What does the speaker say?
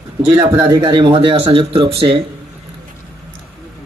जिला पदाधिकारी महोदय संयुक्त रूप से।